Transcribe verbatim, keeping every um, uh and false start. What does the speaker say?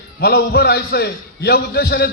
मला उभं राहायचंय या उद्देशाने.